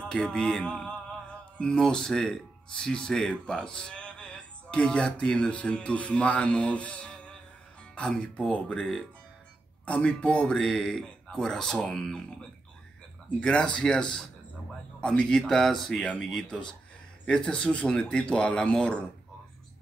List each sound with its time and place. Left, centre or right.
0.1 s music: centre
1.9 s speech: centre
13.4 s speech: centre
15.4 s speech: centre